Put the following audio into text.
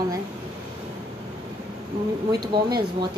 Né? Muito bom mesmo.